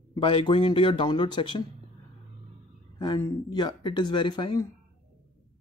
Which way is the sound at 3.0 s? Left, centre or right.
Centre.